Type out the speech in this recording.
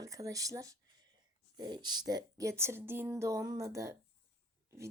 Arkadaşlar. İşte getirdiğinde onunla da.